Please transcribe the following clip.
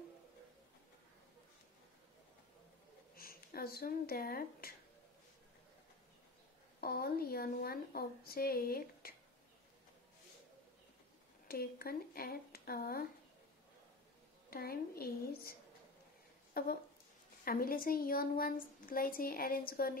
Assume that all N1 object taken at a time is, अब हामीले चाहिँ N1 लाई चाहिँ एरेन्ज गर्ने।